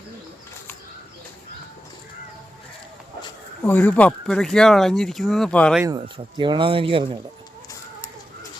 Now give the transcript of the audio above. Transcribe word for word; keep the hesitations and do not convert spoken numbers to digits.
ഒരു പപ്പരയ്ക്ക വളഞ്ഞിരിക്കുന്നതെന്ന് പറയുന്നത് സത്യമാണോന്ന് എനിക്കറിഞ്ഞൂടാ.